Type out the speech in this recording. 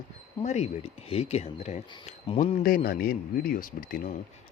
ಮರಿಬೇಡಿ. ಹೇಗೆ ಅಂದರೆ ಮುಂದೆ ನಾನೇನು ವೀಡಿಯೋಸ್ ಬಿಡ್ತೀನೋ.